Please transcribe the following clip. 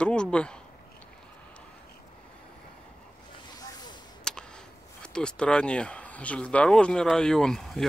Дружбы. В той стороне железнодорожный район. Я